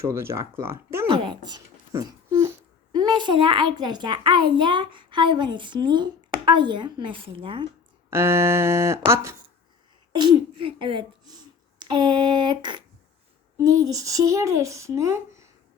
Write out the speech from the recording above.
Olacaklar. Değil mi? Evet. Mesela arkadaşlar, Ayla hayvan ismi ayı mesela. At. Evet. Neydi? Şehir ismi.